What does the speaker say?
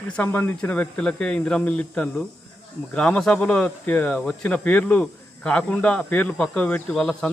సంబంధించిన వ్యక్తులకే ఇందిరమ్మ ఇల్లు ఇస్తాను. గ్రామ సభలో వచ్చిన పేర్లు కాకుండా పేర్లు పక్కకు పెట్టి వాళ్ళ.